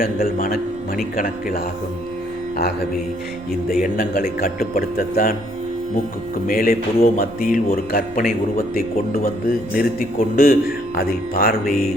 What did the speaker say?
நிமிடங்கள் மணிக்கணக்கில் ஆகும். ஆகவே இந்த எண்ணங்களை கட்டுப்படுத்தத்தான் மூக்குக்கு மேலே புருவ மத்தியில் ஒரு கற்பனை உருவத்தை கொண்டு வந்து நிறுத்தி கொண்டு அதில் பார்வையை